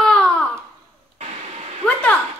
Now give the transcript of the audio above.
What the?